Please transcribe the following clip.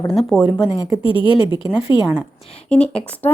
അവിടുന്ന് പോരുമ്പോൾ നിങ്ങൾക്ക് തിരികെ ലഭിക്കുന്ന ഫീ ആണ്. ഇനി എക്സ്ട്രാ